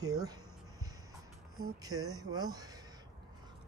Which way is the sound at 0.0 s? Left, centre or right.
Centre.